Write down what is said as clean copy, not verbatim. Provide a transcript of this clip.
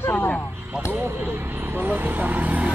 Waduh.